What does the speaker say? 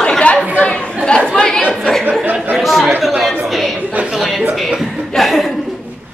That's my answer. You're gonna shoot the landscape with the landscape. Yeah.